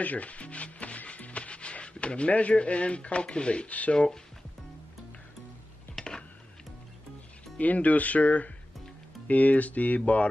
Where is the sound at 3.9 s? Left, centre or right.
Centre.